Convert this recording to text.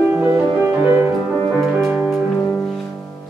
(no speech)